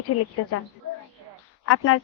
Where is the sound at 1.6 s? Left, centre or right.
Left.